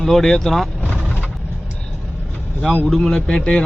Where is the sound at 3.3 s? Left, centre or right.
Centre.